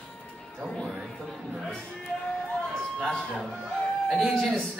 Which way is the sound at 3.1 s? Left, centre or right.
Centre.